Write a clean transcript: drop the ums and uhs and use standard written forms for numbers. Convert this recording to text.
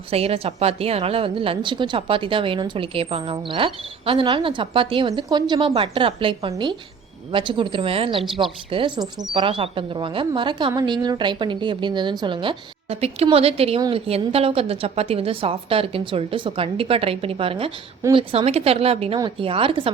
செய்கிற சப்பாத்தி. அதனால் வந்து லஞ்சுக்கும் சப்பாத்தி தான் வேணும்னு சொல்லி கேட்பாங்க அவங்க. அதனால் நான் சப்பாத்தியே வந்து கொஞ்சமாக பட்டர் அப்ளை பண்ணி வச்சு கொடுத்துருவேன் லஞ்ச் பாக்ஸ்க்கு. ஸோ சூப்பராக சாப்பிட்டு வந்துடுவாங்க. மறக்காமல் நீங்களும் ட்ரை பண்ணிவிட்டு எப்படி இருந்ததுன்னு சொல்லுங்கள். அதை பிக்கும் போதே தெரியும் உங்களுக்கு எந்த அளவுக்கு அந்த சப்பாத்தி வந்து சாஃப்டாக இருக்குன்னு சொல்லிட்டு. ஸோ கண்டிப்பாக ட்ரை பண்ணி பாருங்கள். உங்களுக்கு சமைக்க தெரில அப்படின்னா உங்களுக்கு யாருக்கு